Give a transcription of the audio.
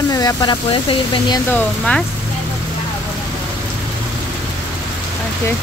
Me vea para poder seguir vendiendo más. Aquí.